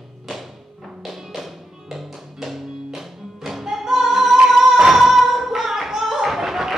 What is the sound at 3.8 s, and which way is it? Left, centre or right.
Female singing, centre.